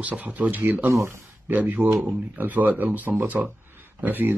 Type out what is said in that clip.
صفحة وجهه الأنور بأبي هو وأمي. الفوائد المستنبطة في.